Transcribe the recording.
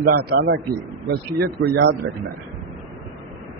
अल्लाह ताला की वसीयत को याद रखना है।